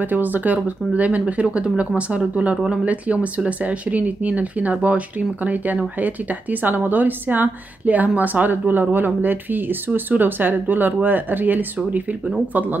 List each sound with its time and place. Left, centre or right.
0.0 s a woman's voice: right